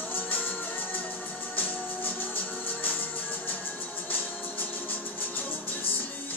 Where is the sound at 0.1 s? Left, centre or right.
Left.